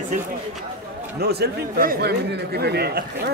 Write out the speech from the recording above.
Selfie؟ No selfie؟ مننا كده ليه؟